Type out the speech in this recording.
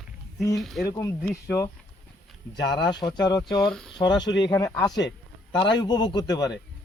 Scene, এরকম দৃশ্য যারা সচরাচর সরাসরি এখানে আসে তারাই উপভোগ করতে পারে।